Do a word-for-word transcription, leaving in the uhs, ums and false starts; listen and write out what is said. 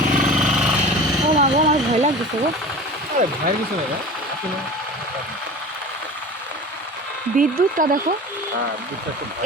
ও মা গো, আমার ভয় লাগতেছে গো। আরে ভয়ের কিছু নেই না, আসি না। বিদ্যুৎটা দেখো। হ্যাঁ, বিদ্যুৎটা একটু ভয়।